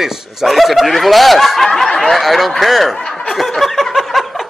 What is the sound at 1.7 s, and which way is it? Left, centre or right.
Snicker, centre.